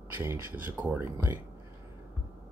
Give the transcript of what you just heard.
changes accordingly.